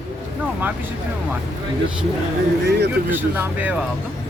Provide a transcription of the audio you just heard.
Normal bir jipim var. Neye yatırım Yurt dışından bir ev aldım.